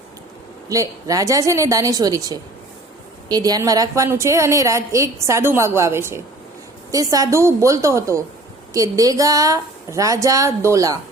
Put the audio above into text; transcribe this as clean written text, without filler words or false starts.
એટલે રાજા છે ને દાનેશ્વરી છે, એ ધ્યાનમાં રાખવાનું છે. અને એક સાધુ માગવા આવે છે. તે સાધુ બોલતો હતો કે દેગા રાજા દોલા.